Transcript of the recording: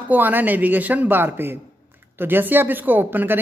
आपको आना है नेविगेशन बार पे। तो जैसे आप इसको ओपन करेंगे।